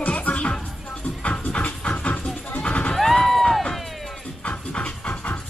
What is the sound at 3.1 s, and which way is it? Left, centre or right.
Crowd, centre.